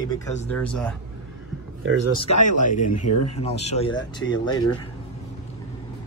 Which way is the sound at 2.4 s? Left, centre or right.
Left.